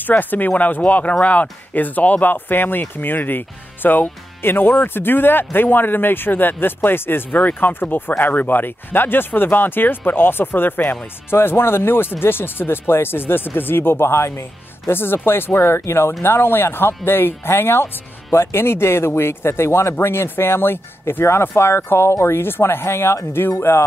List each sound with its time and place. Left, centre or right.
0.0 s speech: left
11.2 s speech: left
14.9 s speech: left